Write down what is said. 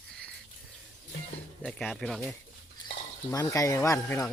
บรรยากาศพี่น้องเอ้ย มันไก่ว่านพี่น้อง